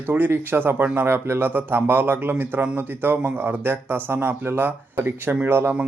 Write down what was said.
थोडी रिक्षा सापडणार आहे आपल्याला. तर थांबावं लागलं मित्रांनो तिथं. मग अर्ध्या एक तासानं आपल्याला रिक्षा मिळाला. मग.